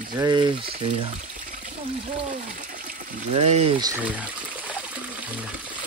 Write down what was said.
Jai Shriram, Jai Shriram.